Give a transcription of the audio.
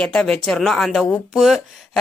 வச்சிடணும். அந்த உப்பு